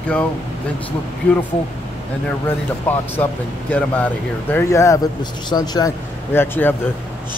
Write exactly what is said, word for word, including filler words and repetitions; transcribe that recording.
Go. Things look beautiful, and they're ready to box up and get them out of here. There you have it, Mister Sunshine. We actually have the